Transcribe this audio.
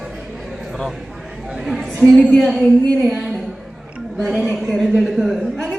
ശ്രീവിദ്യ എങ്ങനെയാണ് വരനെ തെരഞ്ഞെടുത്തത്? അങ്ങനെ.